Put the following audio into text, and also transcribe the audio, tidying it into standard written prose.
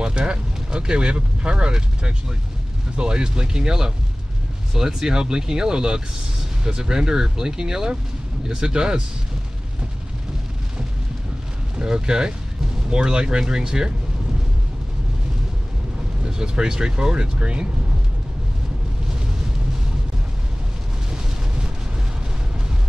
Want that? Okay, we have a power outage potentially because the light is blinking yellow. So let's see how blinking yellow looks. Does it render blinking yellow? Yes, it does. Okay, more light renderings here. This one's pretty straightforward, it's green.